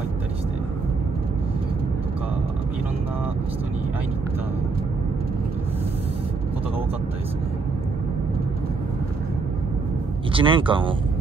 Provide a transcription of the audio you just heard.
行ったりしてとか、いろんな人に会いに行ったことが多かったですね。 1年間を。